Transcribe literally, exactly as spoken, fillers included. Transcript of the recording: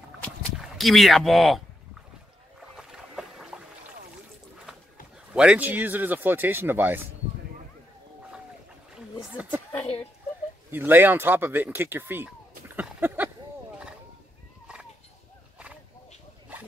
Give me that ball. Why didn't you use it as a flotation device? I'm so tired. You lay on top of it and kick your feet.